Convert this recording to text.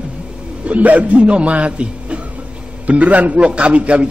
Pendak dina mati. Beneran kula kawit-kawit.